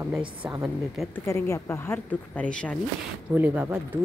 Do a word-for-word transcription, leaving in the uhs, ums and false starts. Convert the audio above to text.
इस सावन में व्यक्त करेंगे। आपका हर दुख परेशानी भोले बाबा दूर।